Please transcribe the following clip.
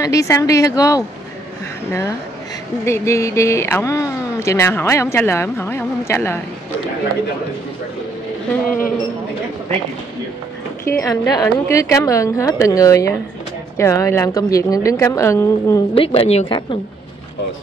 Đi San Diego nữa. Đi đi đi, ổng chừng nào hỏi ổng trả lời, ổng hỏi ổng không trả lời. Khi anh đó ảnh cứ cảm ơn hết từng người. Trời ơi, làm công việc đứng cảm ơn biết bao nhiêu khách luôn.